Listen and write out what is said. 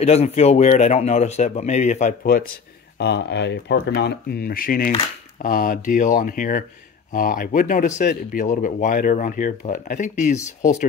It doesn't feel weird. I don't notice it, but maybe if I put a Parker Mountain Machining deal on here, I would notice it. It'd be a little bit wider around here, but I think these holster